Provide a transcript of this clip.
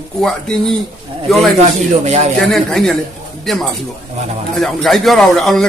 ကိုကအတင်းကြီးပြောလိုက်လို့ရှိ လို့မရပြန် ကျန်တဲ့ဂိုင်းတွေလည်းပြစ်မှာဆိုလို့ ဓမ္မဓမ္မ အဲကြောင့်ဒကာကြီးပြောတာကိုလည်းအားလုံး။